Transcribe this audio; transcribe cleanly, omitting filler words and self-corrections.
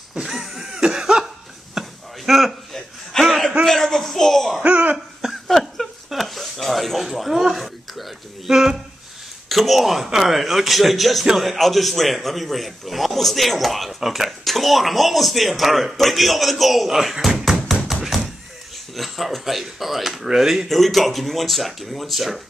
I had it better before. All right, hold on. Hold on. You're cracking me up. Come on. All right, okay. Should I just rant? I'll just rant. Let me rant, bro. I'm almost there, Rob. Okay. Come on, I'm almost there, buddy. All right, okay. Bring me over the goal line. All right, all right. Ready? Here we go. Give me 1 sec. Give me 1 sec. Sure.